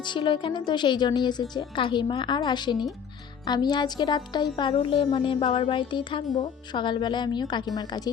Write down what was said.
ছিল এখানে, তো সেই জন্যই এসেছে। কাকিমা আর আসেনি। আমি আজকে রাতটাই পারুলে মানে বাবার বাড়িতেই থাকবো, সকালবেলায় আমিও কাকিমার কাছেই।